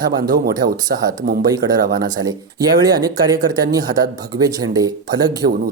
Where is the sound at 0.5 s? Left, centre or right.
Centre.